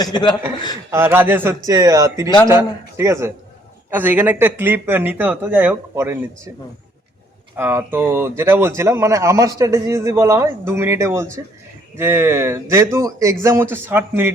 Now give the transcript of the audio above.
আর রাজেশ হচ্ছে 30টা। না, না। ঠিক আছে। আচ্ছা, এখানে একটা ক্লিপ নিতে হতো, যাই হোক পরে নিচ্ছি। তো যেটা বলছিলাম, মানে আমার স্ট্র্যাটেজি যদি বলা হয় 2 মিনিটে বলছি যে যেহেতু এক্সাম হচ্ছে 60 মিনিট।